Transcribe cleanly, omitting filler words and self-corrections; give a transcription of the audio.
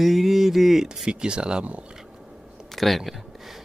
Vicky Salamor. Keren keren.